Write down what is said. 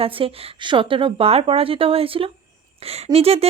কাছে 17 বার পরাজিত হয়েছিল। নিজের।